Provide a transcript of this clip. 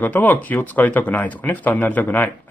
方は気を使いたくないとかね、負担になりたくない。